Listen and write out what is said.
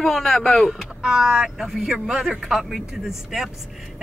On that boat? Your mother caught me to the steps.